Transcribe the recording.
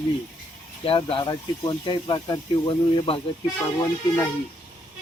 त्या झाडाची कोणत्याही प्रकारची वन विभागाची परवानगी नाही.